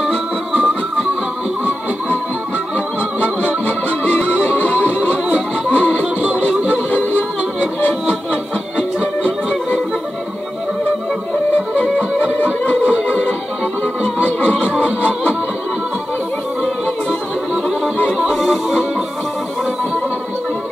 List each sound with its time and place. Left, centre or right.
3.6 s music: left
5.1 s music: right
8.1 s music: right
12.4 s music: left
14.6 s music: right
18.3 s music: centre